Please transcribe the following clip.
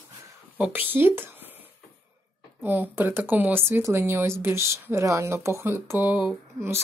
Обхід. О, при такому освітленні ось більш реально по